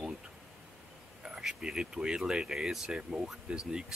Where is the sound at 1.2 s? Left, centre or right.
Centre.